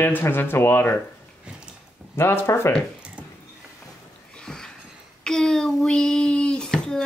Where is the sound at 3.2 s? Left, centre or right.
Centre.